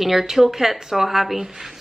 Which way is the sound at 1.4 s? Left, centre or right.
Centre.